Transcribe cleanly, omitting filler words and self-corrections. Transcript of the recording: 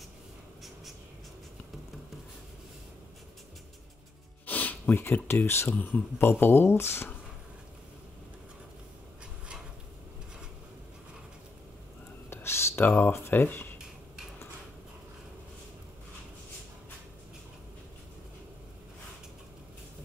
We could do some bubbles and a starfish.